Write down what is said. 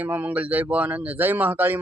મા મંગલ, જય ભવાનંદ, જય મહાકાળી.